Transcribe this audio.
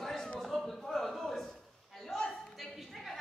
Reißen wir's auf mit Feuer, los! Na los, deck die Stecker.